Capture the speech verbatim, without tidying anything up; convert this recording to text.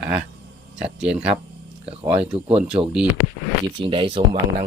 อ่ะชัดเจนครับ ก็ขอให้ทุกคนโชคดีคิดสิ่งใดสมหวังดัง